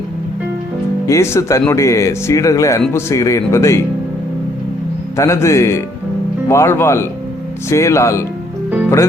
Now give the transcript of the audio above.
இயேசு தன்னுடைய சீடர்களை அன்பு செய்கிறார் என்பதை தனது வாழ்வால், செயலால்.